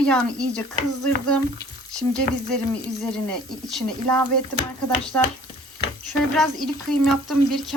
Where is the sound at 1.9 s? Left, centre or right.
Centre.